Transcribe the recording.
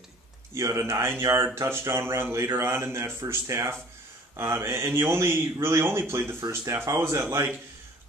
You had a 9-yard touchdown run later on in that first half, and you really only played the first half. How was that like?